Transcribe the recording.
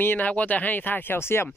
นี้นะครับก็จะให้ธาตุแคลเซียม